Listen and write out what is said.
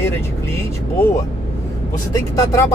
De cliente boa. Você tem que estar trabalhando.